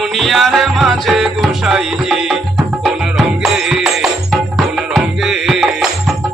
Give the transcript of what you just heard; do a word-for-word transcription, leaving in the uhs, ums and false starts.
দুনিয়ার মাঝে গোসাইজি কোন রঙে, কোন রঙে।